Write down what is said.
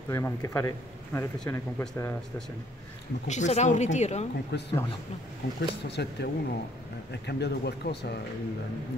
Dobbiamo anche fare una riflessione con questa situazione. Ci sarà un ritiro? Con questo, No. Con questo 7-1 è cambiato qualcosa?